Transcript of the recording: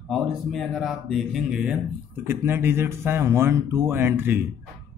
और इसमें अगर आप देखेंगे तो कितने डिजिट्स हैं, 1, 2 एंड 3।